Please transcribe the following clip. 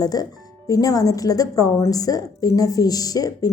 പിന്നെ വന്നിട്ടുള്ളത് പ്രോൺസ്, പിന്നെ ഫിഷ്, പിന്നെ.